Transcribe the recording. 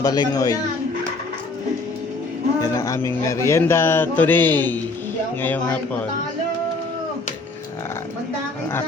Balingoy. Yan ang aming merienda today ngayong hapon. Ang